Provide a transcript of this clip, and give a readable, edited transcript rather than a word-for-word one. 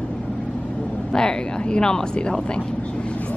There you go. You can almost see the whole thing.